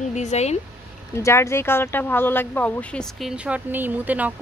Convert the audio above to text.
Design. যার যেই কালারটা ভালো লাগবে অবশ্যই স্ক্রিনশট নিয়ে ইমুতে নক।